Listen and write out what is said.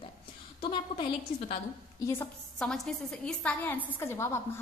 है। तो मैं आपको पहले एक चीज बता दूं, ये सब समझने से ये सारे आंसर्स का जवाब आप।